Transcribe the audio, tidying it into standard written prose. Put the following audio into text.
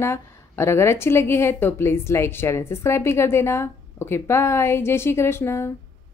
और अगर अच्छी लगी है तो please like, share and subscribe भी कर देना। ओके बाय, जय श्री कृष्ण।